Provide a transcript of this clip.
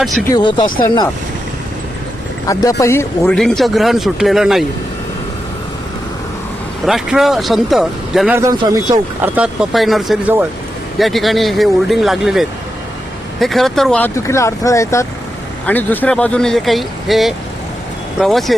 City होत असताना अद्यापही होर्डिंगचं ग्रहण सुटलेलं नाही. राष्ट्रसंत जनार्दन स्वामी चौक अर्थात पपई नर्सरीजवळ या ठिकाणी हे होर्डिंग लागलेले आहेत. हे खरं तर वाहतुकीला अडथळा येतात आणि दुसऱ्या बाजूने जे काही हे प्रवासी.